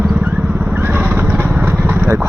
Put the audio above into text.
아이고.